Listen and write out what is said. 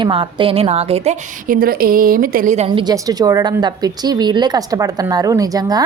మా అత్తయ్యని. నాకైతే ఇందులో ఏమీ తెలియదండి, జస్ట్ చూడడం తప్పించి. వీళ్ళే కష్టపడుతున్నారు నిజంగా.